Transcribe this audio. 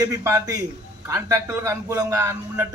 BJP party కాంట్రాక్టర్లకు అనుకూలంగా ఉన్నట్టు.